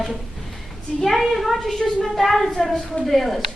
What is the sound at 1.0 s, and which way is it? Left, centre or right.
A woman's voice, centre.